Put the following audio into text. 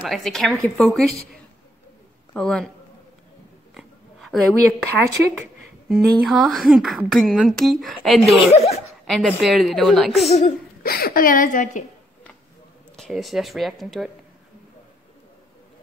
If the camera can focus. Hold on. Okay, we have Patrick, Neha, Big Monkey, and the bear that no one likes. Okay, let's watch it. Okay, this is just reacting to it.